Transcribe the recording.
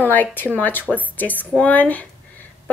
Like too much was this one.